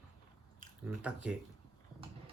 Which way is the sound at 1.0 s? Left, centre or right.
Centre.